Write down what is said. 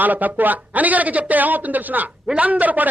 చాలా తక్కువ అని కనుక చెప్తే ఏమవుతుంది తెలిసిన వీళ్ళందరూ కూడా.